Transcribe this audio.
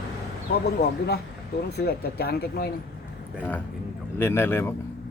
พอเบิ่งออกอยู่เนาะตัวหนังสืออาจจะจางจักหน่อยนึง เล่นได้เลยมั้ง